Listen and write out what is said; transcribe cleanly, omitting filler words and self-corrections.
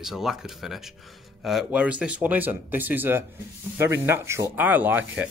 It's a lacquered finish, whereas this one isn't. This is a very natural. I like it.